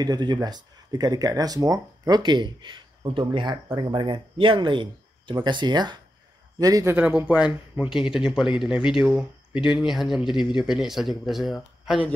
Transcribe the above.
Dan 17. Dekat-dekat ya semua. Okey. Untuk melihat barangan-barangan yang lain. Terima kasih ya. Jadi tuan-tuan dan puan-puan, mungkin kita jumpa lagi dalam video. Video ini hanya menjadi video pendek saja kepada saya. Hanya.